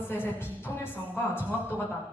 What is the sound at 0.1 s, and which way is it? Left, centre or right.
Speech, left.